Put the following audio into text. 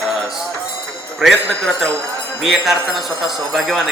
प्रयत्न करत राहू. मी एका अर्थानं स्वतः सौभाग्यवान आहे.